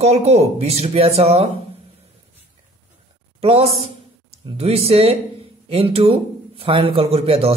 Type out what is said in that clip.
कलको 20 रुपियाँ छ, plus 200 into final कलको रुपियाँ 10।